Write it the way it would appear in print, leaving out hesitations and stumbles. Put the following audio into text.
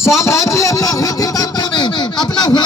साम्राज्य ताकतों ने अपना।